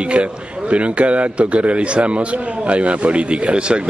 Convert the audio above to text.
Pero en cada acto que realizamos hay una política. Exacto.